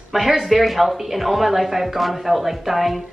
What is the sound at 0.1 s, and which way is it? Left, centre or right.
A woman's voice, centre.